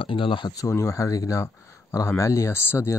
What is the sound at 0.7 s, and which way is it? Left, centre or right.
Speech, left.